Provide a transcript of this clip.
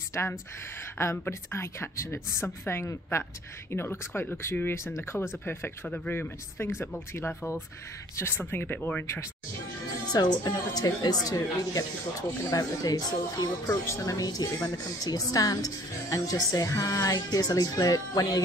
Stands, but it's eye-catching. It's something that, you know, it looks quite luxurious and the colours are perfect for the room. It's things at multi-levels. It's just something a bit more interesting. So another tip is to really get people talking about the day. So if you approach them immediately when they come to your stand and just say, hi, here's a leaflet, when are you